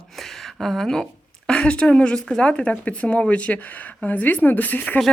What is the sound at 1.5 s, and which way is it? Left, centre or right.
Speech, left.